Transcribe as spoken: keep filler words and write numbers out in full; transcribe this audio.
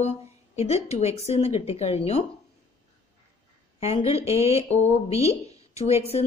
ഇത് to X എന്ന് കിട്ടിക്കഴിഞ്ഞു. Angle A O B two X.